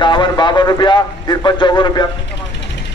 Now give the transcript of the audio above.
51 52 रुपया, 53 54 रुपया।